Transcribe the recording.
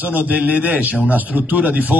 Sono delle idee, c'è una struttura di fondo.